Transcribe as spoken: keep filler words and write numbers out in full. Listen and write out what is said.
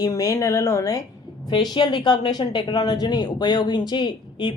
ఈ మే నెలలోనే facial recognition టెక్నాలజీని ఉపయోగించి ఈ.